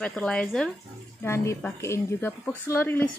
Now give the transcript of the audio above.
fertilizer dan dipakein juga pupuk slow release.